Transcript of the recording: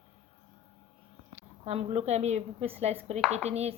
আমগুলোকে আমি এভাবে স্লাইস করে কেটে নিয়েছি।